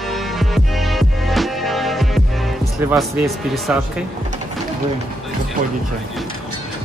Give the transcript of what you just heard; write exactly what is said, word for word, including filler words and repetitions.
Если у вас рейс с пересадкой, вы выходите.